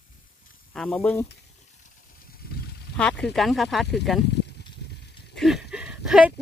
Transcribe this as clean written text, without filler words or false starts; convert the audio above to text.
พามาเบิ่ง พาดคือกันค่ะ พาดคือกัน เคย